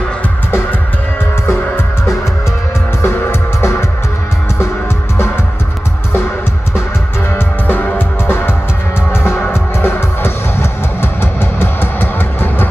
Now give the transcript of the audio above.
(no speech)